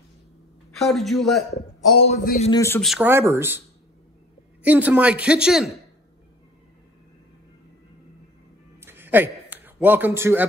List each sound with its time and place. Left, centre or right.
0.7 s speech: centre
1.5 s a man's voice: left
2.5 s speech: centre
2.8 s speech: centre
4.6 s speech: centre
8.8 s a sound: centre